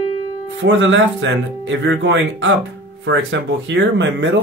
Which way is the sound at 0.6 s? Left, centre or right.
Right.